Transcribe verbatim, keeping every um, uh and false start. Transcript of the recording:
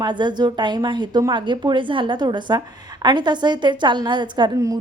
माझा जो टाईम आहे तो मागे पुढे झाला थोडासा आणि तसंही ते चालणारच, कारण.